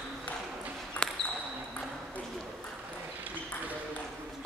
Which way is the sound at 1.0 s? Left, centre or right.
Centre.